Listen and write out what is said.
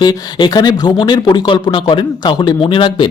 এখানে ভ্রমণের পরিকল্পনা করেন, তাহলে মনে রাখবেন।